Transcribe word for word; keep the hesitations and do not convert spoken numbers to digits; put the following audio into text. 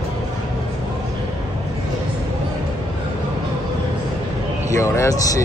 Yo, that shit.